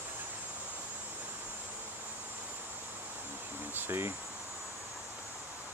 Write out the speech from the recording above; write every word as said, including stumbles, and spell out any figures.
As you can see.